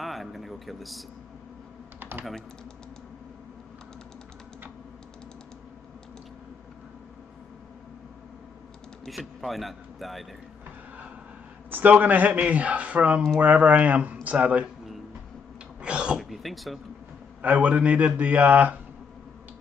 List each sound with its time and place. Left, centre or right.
0.0 s a sound: centre
2.0 s typing: right
9.0 s a man's voice: centre
11.7 s speech: right
15.8 s a sound: centre
16.2 s throat clearing: centre
17.4 s speech: right